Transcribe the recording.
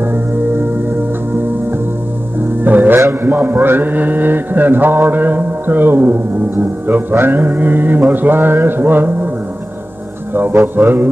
As my breaking heart echoed the famous last words of a fool.